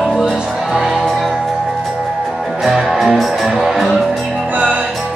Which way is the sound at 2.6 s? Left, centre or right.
Centre.